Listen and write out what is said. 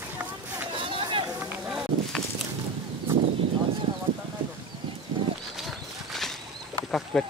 එකක්.